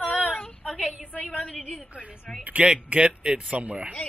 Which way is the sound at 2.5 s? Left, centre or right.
Right.